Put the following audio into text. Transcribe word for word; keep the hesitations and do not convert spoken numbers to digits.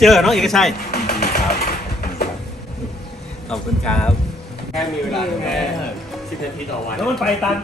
จอน้องเอกชัย ครับ ขอบคุณครับ แค่มีเวลาแค่สิบนาทีต่อวัน แล้วมันไปตาม